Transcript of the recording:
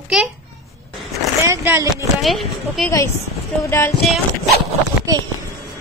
Okay, bag डाल लेने का है। ओके गाइस, तो डालते हैं। ओके।